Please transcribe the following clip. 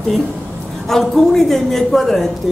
Alcuni dei miei quadretti.